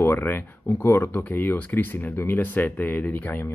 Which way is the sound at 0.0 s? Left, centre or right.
Left.